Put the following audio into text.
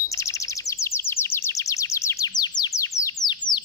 (no speech)